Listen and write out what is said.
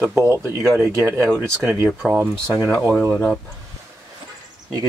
The bolt that you got to get out, it's going to be a problem, so I'm going to oil it up. You can